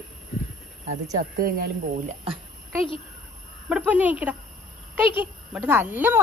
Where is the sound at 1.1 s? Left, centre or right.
Right.